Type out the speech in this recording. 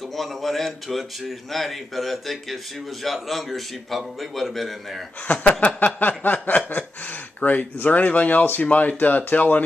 The one that went into it, she's 90, but I think if she was a lot younger, she probably would have been in there. Great. Is there anything else you might tell